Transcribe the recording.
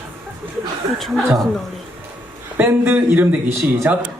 자, 밴드 이름 대기 시작.